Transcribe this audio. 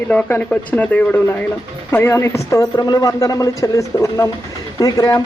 ఈ లోకానికి వచ్చిన దేవుడు నాయన. అయ్యా, నీకు స్తోత్రములు వందనములు చెల్లిస్తూ ఉన్నాము. ఈ గ్రామ.